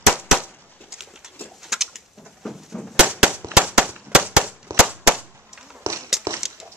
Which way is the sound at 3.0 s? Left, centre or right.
Centre.